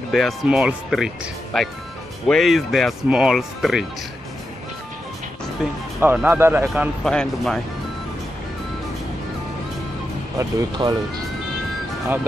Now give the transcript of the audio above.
Their small street. Like, where is their small street? Oh, now that I can't find my, what do we call it? Now